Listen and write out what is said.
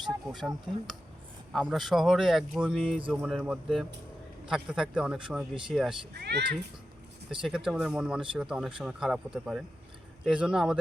প্রশান্তি। আমরা শহরে একঘেয়েমি জীবনের মধ্যে থাকতে থাকতে অনেক সময় বিষিয়ে উঠি, তো সেক্ষেত্রে আমাদের মন মানসিকতা অনেক সময় খারাপ হতে পারে। তো এই জন্য আমাদের।